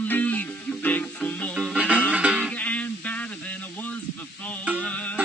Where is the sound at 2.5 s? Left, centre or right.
Left.